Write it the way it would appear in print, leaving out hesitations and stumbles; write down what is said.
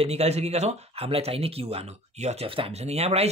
निकालिसकेका छौँ। हामीलाई चाहिने Q1 हो। एचएफ त हामीसँग यहाँबाट।